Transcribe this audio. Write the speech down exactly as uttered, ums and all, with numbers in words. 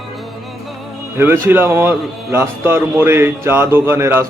ভেবেছিলাম আমার রাস্তার মোড়ে চা দোকানে।